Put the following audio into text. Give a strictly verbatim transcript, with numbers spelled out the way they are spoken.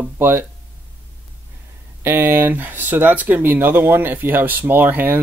But and so that's gonna be another one if you have smaller hands.